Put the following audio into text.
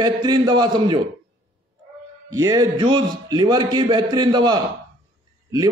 बेहतरीन दवा समझो। ये जूस लिवर की बेहतरीन दवा।